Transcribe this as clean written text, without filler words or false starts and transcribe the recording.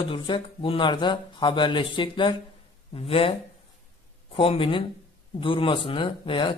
Duracak. Bunlar da haberleşecekler ve kombinin durmasını veya